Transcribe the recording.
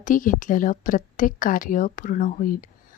हाती घेतलेलं प्रत्येक कार्य पूर्ण होईल.